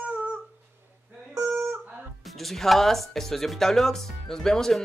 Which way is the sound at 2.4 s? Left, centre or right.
Centre.